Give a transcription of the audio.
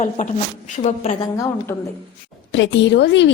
పఠనం శుభప్రదంగా ఉంటుంది. ప్రతిరోజు ఈ